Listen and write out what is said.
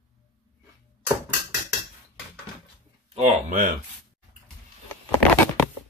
Oh, man.